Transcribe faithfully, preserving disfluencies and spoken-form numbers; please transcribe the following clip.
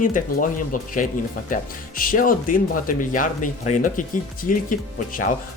Технологіям блокчейн і N F T. Ще один багатомільярдний ринок, який тільки почав.